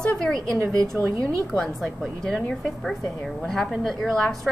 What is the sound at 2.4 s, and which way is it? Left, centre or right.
A woman's voice, centre.